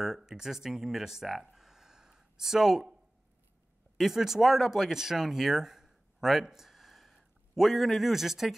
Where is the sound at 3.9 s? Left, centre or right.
Centre.